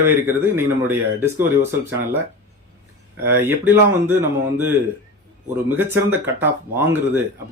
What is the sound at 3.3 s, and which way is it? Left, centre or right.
Speech, centre.